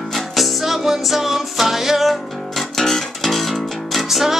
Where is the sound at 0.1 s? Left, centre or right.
Centre.